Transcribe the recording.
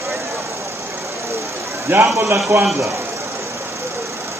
Jambo la kwanza.